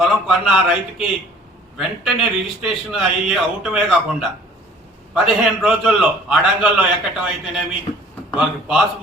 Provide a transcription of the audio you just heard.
పొలం కొన్న రైతుకి వెంటనే రిజిస్ట్రేషన్ అవటమే కాకుండా 15 రోజుల్లో అడంగల్లో ఎక్కటం అయితేనేమి, వాళ్ళకి పాస్.